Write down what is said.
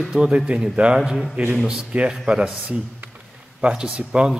Toda a eternidade, Ele nos quer para si, participando.